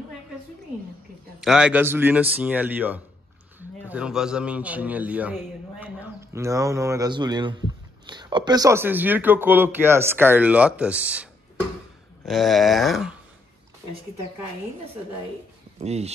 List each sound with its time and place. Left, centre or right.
1.4 s a man's voice: centre
12.3 s a man's voice: centre
15.8 s speech: right